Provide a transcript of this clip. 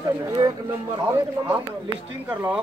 एक नंबर। हम लिस्टिंग करलो।